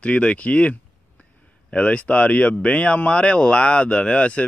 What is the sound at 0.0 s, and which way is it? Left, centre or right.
Speech, centre.